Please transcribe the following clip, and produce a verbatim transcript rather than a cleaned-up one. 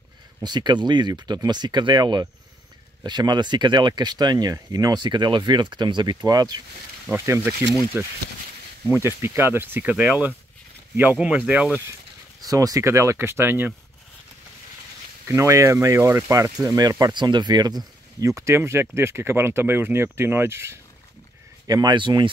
Um cicadelídeo, portanto uma cicadela, a chamada cicadela castanha e não a cicadela verde que estamos habituados. Nós temos aqui muitas, muitas picadas de cicadela e algumas delas são a cicadela castanha, que não é a maior parte, a maior parte são da verde. E o que temos é que desde que acabaram também os neonicotinoides, é mais um